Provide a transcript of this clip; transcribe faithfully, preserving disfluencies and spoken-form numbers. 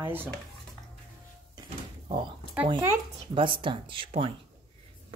Mais um. Ó, põe Bastante? Bastante, põe.